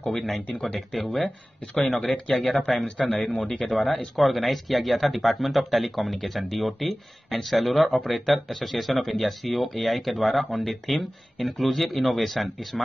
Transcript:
कोविड-19 को देखते हुए। इसको इनॉग्रेट किया गया था प्राइम मिनिस्टर नरेंद्र मोदी के द्वारा। इसको ऑर्गेनाइज किया गया था department of telecommunication DOT and cellular operator association of India COAI के द्वारा on the theme inclusive innovation,